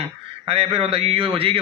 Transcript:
நிறைய பேர் வந்து ஐயோ ஜேகே.